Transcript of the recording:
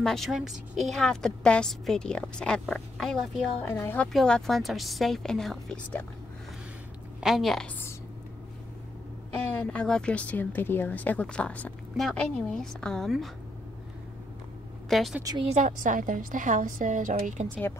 Much, Whimzee. You have the best videos ever. I love you all, and I hope your loved ones are safe and healthy still. And yes. And I love your Zoom videos. It looks awesome. Now, anyways, there's the trees outside, there's the houses, or you can say